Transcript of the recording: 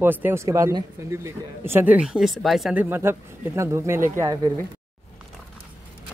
पहुँचते हैं उसके बाद में संदीप लेके आया। संदीप, इस भाई संदीप मतलब इतना धूप में लेके आए फिर भी।